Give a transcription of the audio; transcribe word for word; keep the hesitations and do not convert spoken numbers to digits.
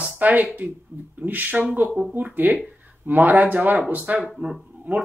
রাস্তায় একটি নিঃসঙ্গ কুকুরকে মারা যাওয়ার অবস্থায়।